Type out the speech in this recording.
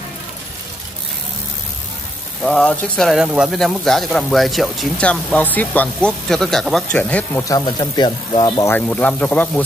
Chiếc xe này đang được bán bên em mức giá chỉ có là 10.900.000, bao ship toàn quốc cho tất cả các bác, chuyển hết 100% tiền và bảo hành 1 năm cho các bác mua.